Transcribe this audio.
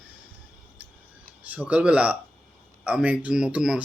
সকালবেলা আমি একজন নতুন মানুষ।